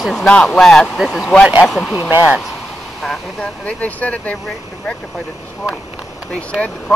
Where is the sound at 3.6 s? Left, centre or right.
Centre.